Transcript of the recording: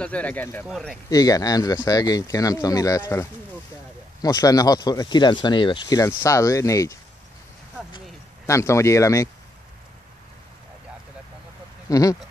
Az öreg Endre. Korrekt. Igen, Endre szegénykém, nem tudom, mi lehet vele. Most lenne 60, 90 éves, 904. Nem tudom, hogy éle még.